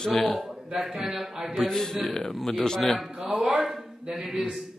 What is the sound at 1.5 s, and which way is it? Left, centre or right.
A man's voice, centre.